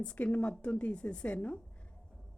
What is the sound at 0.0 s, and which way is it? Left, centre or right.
Speech, left.